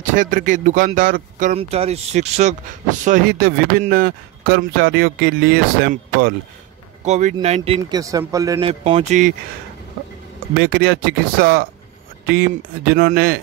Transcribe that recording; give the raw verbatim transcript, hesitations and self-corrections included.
क्षेत्र के दुकानदार, कर्मचारी, शिक्षक सहित विभिन्न कर्मचारियों के लिए sample Covid nineteen के सैंपल लेने पहुंची बेकरिया चिकित्सा टीम, जिन्होंने।